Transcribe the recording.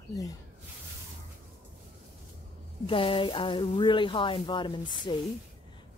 They are really high in vitamin C.